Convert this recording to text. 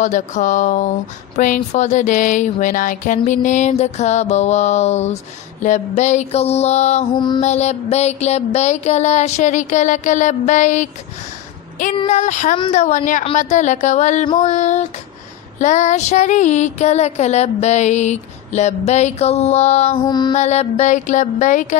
The call, praying for the day when I can be near the Kaaba walls. Labbaik Allahumma labbaik, labbaik la sharika laka labbaik, innal hamda wa ni'mata laka wal mulk, la sharika laka labbaik, labbaik Allahumma labbaik, labbaik.